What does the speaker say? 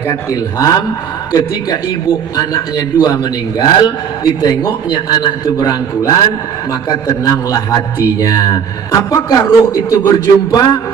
Ilham, ketika ibu anaknya dua meninggal, ditengoknya anak itu berangkulan, maka tenanglah hatinya. Apakah ruh itu berjumpa?